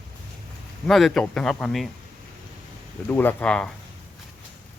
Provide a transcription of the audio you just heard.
น่าจะจบนะครับคันนี้ เดี๋ยวดูราคา